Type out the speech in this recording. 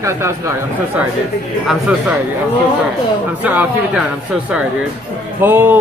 Got $1,000. I'm so sorry, dude. I'm so sorry, dude. I'm so sorry. I'm sorry. I'll keep it down. I'm so sorry, dude. Holy.